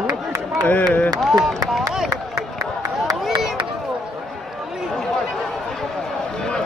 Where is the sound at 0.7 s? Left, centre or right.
Left.